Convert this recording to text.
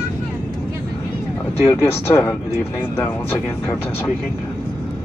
Dear guest, good evening. Once again, Captain speaking.